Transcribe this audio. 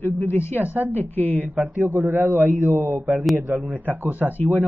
Decías antes que el Partido Colorado ha ido perdiendo algunas de estas cosas y bueno,